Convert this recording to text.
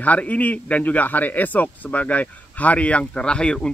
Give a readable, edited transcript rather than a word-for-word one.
Hari ini dan juga hari esok sebagai hari yang terakhir.